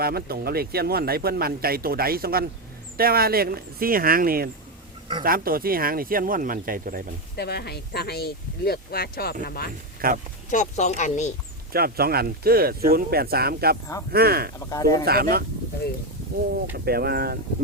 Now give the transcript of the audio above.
ว่ามันตรงกับเลขเซียนม่วนใดเพิ่นมั่นใจตัวใดสองกันแต่ว่าเลขสี่หางนี่สามตัวสี่หางนี่เซียนม่วนมั่นใจตัวใดบัดนี้ แต่ว่าให้ถ้าให้เลือกว่าชอบนะบ่ ครับ ชอบสองอันนี้ ชอบสองอันคือ083กับ503เนาะ เออ โอ้ก็แปลว่า